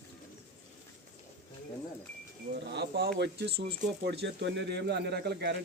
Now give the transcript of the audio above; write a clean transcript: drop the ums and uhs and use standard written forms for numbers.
రాపా వచ్చి చూసుకో, పొడిచే తొన్నేది ఏం లేదు, అన్ని రకాల గ్యారెంటీ.